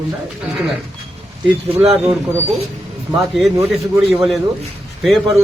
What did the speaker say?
వెళ్తున్నారు. ఈ RRR road కొరకు మాకు ఏ నోటీసు కూడా ఇవ్వలేదు. పేపరు.